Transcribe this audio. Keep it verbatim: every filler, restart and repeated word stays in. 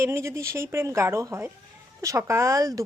এমনি যদি সেই প্রেম গাঢ় হয় তো সকাল।